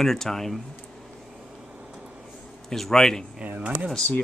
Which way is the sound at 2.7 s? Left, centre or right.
Centre.